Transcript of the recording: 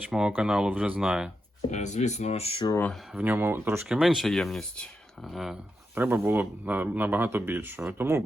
Мого каналу вже знає. Звісно, що в ньому трошки менша ємність, треба було б набагато більшою. Тому